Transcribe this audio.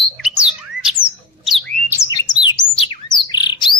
(no speech)